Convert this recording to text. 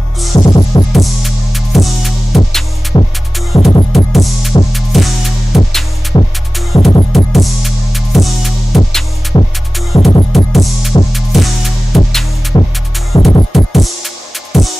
(no speech)